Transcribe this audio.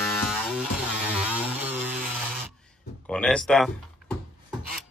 Con esta.